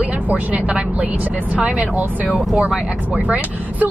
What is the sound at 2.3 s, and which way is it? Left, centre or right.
Speech, centre.